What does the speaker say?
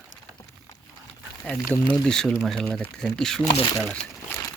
একদম নদীর শোল মাশাআল্লাহ, দেখতেছেন কি সুন্দর কালার।